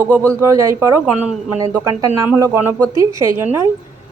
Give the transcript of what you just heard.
Logo বলতে পারো, যাই পারো, মানে দোকানটার নাম হলো গণপতি, সেই জন্যই।